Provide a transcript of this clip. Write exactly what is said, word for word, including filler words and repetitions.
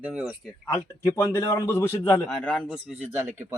एकदम व्यवस्थित. किपॉन दिल्यावर आणि भुसभुशीत झालं. आणि रान भुसभुशीत झालं की.